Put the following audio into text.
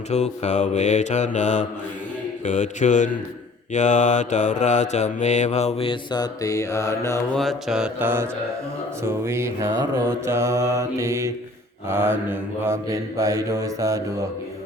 ทุกขเวทนา เกิดขึ้น Yātrā ca me bhavissati anavajjatā ca phāsuvihāro cāti. อันหนึ่งความเป็นไปโดยสะดวก